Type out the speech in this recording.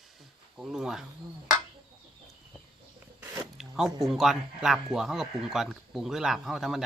ผงนัว เฮาปรุงก่อน ลาบขั่วเฮาก็ปรุงก่อน ปรุงคือลาบเฮาธรรมดา